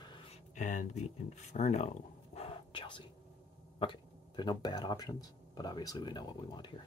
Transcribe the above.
And the Inferno. Ooh, Chelsea. Okay, there's no bad options, but obviously we know what we want here.